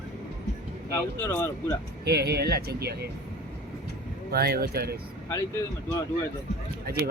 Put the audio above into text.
આ ઉતરો વાળો પૂરા. હે હે એલા જગ્યા હે ભાઈ વધારે. ખાલી કર્યું એમાં ઢોળા ઢોળા. હજી.